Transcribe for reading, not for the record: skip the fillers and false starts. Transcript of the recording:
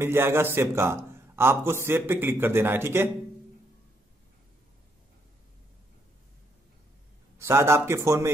मिल जाएगा सेव का, आपको सेव पे क्लिक कर देना है, ठीक है। शायद आपके फोन में।